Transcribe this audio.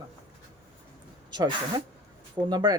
600, হ্যাঁ? Phone number.